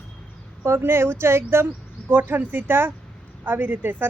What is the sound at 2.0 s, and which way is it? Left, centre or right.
A woman's voice, right.